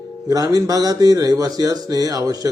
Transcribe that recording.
ग्रामीण भागातील रहिवासी असणे आवश्यक.